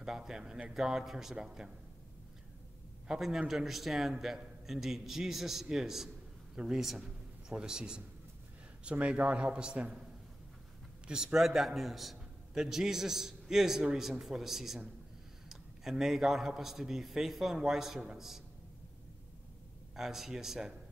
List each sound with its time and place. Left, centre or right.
0.0 s a man's voice: centre
3.1 s a man's voice: centre
9.0 s a man's voice: right
11.1 s a man's voice: centre
15.8 s a man's voice: centre
20.0 s a man's voice: centre